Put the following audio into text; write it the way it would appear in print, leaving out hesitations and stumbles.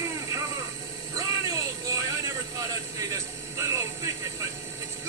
Ronnie, old boy, I never thought I'd say this, let alone think it, but it's good.